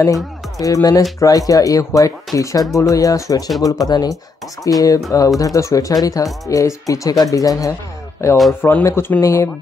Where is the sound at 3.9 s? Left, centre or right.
Left.